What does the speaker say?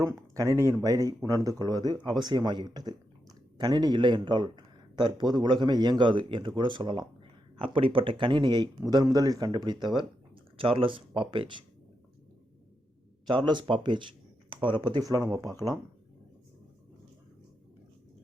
கணினியின் பயனை உணர்ந்து கொள்வது அவசியமாகிவிட்டது. கணினி இல்லை என்றால் தற்போது உலகமே இயங்காது என்று கூட சொல்லலாம். அப்படிப்பட்ட கணினியை முதல் முதலில் கண்டுபிடித்தவர் சார்லஸ் பாப்பேஜ். சார்லஸ் பாப்பேஜ் அவரை பற்றி ஃபுல்லாக நம்ம பார்க்கலாம்.